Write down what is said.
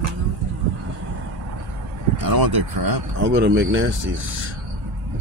I don't want their crap. I'll go to McNasty's.